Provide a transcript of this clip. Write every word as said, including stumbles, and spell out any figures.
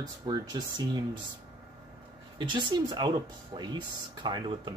Where it just seems, it just seems out of place, kind of with the